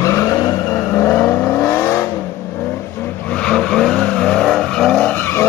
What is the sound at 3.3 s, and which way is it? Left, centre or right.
Vehicle, centre.